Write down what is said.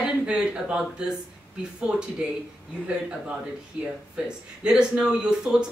Hadn't heard about this before today, you heard about it here first. Let us know your thoughts.